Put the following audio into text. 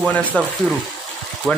ونستغفره.